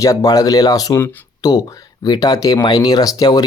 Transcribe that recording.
बाळगलेला असून तो विटा ते मायणी रस्त्यावर.